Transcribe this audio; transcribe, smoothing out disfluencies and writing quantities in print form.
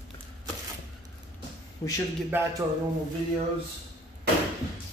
We should get back to our normal videos.